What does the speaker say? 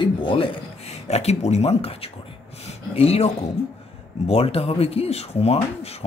বল একই পরিমাণ কাজ করে। এই রকম বলটা হবে কি সমান।